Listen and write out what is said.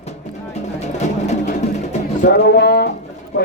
सर्व.